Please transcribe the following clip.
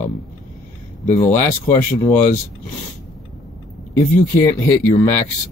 Then the last question was, if you can't hit your max